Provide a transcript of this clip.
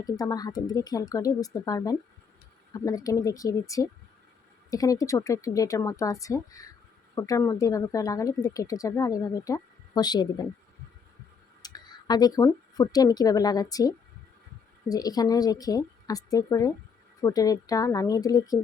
কিন্তু আমার হাতের দিকে খেয়াল করে বুঝতে পারবেন। আপনাদেরকে আমি দেখিয়ে দিচ্ছি। এখানে একটি ছোট্ট একটি ব্লেডের মতো আছে, ওটার মধ্যে এভাবে করে লাগালে কিন্তু কেটে যাবে। আর এভাবে এটা বসিয়ে দিবেন। আর দেখুন ফুটটি আমি কীভাবে লাগাচ্ছি, যে এখানে রেখে আস্তে করে ফুটের এটা নামিয়ে দিলে কিন্তু।